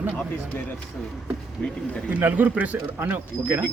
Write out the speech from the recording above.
Office bearers meeting జరిగింది. ఈ నలుగురు ప్రెస్ అను, ఓకేనా?